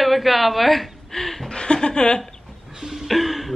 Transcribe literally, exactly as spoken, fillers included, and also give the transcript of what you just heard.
In mijn kamer.